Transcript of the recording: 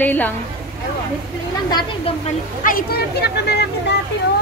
Lang. Display lang dati. Ay, ito yung pinakamalaki dati, oh.